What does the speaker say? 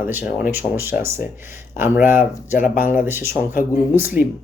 বাংলাদেশের অনেক সমস্যা আছে। আমরা যারা বাংলাদেশের সংখ্যাগুরু মুসলিম।